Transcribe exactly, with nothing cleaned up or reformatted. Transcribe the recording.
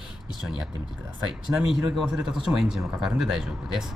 一緒にやってみてください。ちなみに広げ忘れたとしてもエンジンはかかるんで大丈夫です。